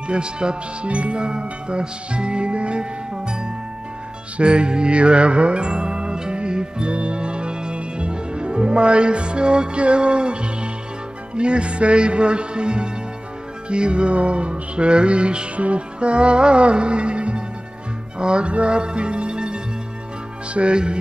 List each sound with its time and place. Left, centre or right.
0.1 s music: right
0.8 s music: right